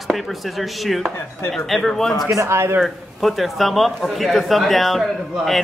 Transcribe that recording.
Paper, scissors, shoot. And everyone's gonna either put their thumb up or keep their thumb down, and